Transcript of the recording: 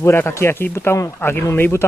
Buraco aqui, aqui, botar um aqui no meio, botar.